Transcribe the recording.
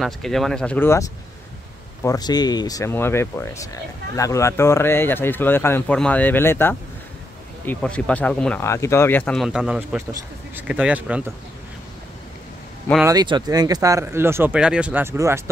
Que llevan esas grúas por si se mueve pues la grúa torre, ya sabéis que lo dejan en forma de veleta y por si pasa algo. Bueno, aquí todavía están montando los puestos, es que todavía es pronto. Bueno, lo dicho, tienen que estar los operarios, las grúas.